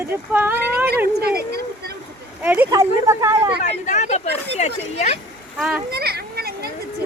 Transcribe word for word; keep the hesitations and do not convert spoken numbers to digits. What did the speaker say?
ഒരുപാടുണ്ട്. എടി, കല്ലുമ്മക്കായ. ആ.